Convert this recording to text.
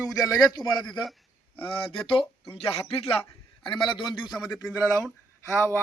उद्या लगेच तुम्हाला तिथं देतो तुमच्या हाफिसला आणि मला 2 दिवसामध्ये पिंजरा लावून हा.